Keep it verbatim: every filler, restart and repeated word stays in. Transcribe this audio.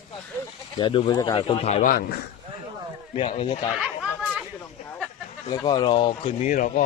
เดี๋ยวดูบรรยากาศคนถ่ายบ้าง เนี่ยบรรยากาศ แล้วก็รอคืนนี้เราก็